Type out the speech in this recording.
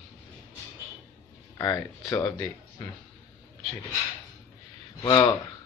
Alright, so update. What should I do? Well,